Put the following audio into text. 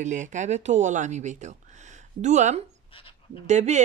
لێکا بێت تۆ وەڵامی بیتەوە. دووەم دەبێ.